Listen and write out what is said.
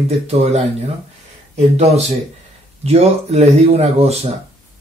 Todo el año, ¿no? Entonces, yo les digo una cosa.